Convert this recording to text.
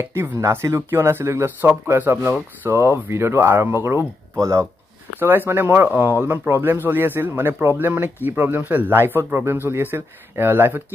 Active নাছিলোঁ, কিয় নাছিলোঁ, এইবিলাক চব কৈ আছোঁ আপোনালোকক। চ' ভিডিঅ'টো আৰম্ভ কৰোঁ বলক। চ' গাইজ, মানে মোৰ অলপমান প্ৰব্লেম চলি আছিল, মানে প্ৰব্লেম মানে কি প্ৰব্লেম চলি, লাইফত প্ৰব্লেম চলি আছিল। লাইফত কি।